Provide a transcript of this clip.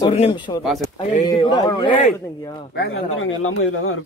ஒரு நிமிஷம். எல்லாமே இதுல தான்.